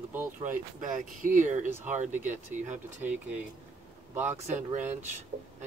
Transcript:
The bolt right back here is hard to get to. You have to take a box end wrench and